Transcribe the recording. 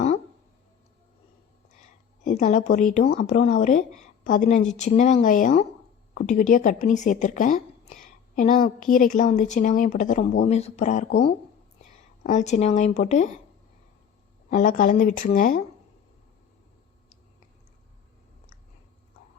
இது நல்லா பொரியட்டும். அப்புறம் நான் ஒரு 15 சின்ன வெங்காயம் குட்டி குட்டியாக கட் பண்ணி சேர்த்துருக்கேன். ஏன்னா கீரைக்கெலாம் வந்து சின்ன வெங்காயம் போட்டால் தான் ரொம்பவுமே சூப்பராக இருக்கும். அதனால் சின்ன வெங்காயம் போட்டு நல்லா கலந்து விட்டுருங்க.